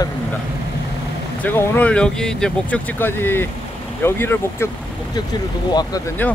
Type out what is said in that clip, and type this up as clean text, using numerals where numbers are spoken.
입니다. 제가 오늘 여기 이제 목적지까지 여기를 목적지로 두고 왔거든요.